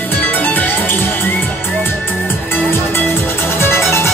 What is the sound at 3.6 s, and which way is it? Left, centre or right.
Music, left.